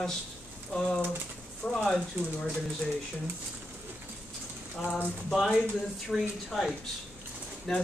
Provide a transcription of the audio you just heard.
Of fraud to an organization by the three types. Now,